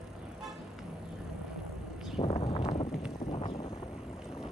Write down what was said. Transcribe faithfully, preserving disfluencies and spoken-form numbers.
(no speech)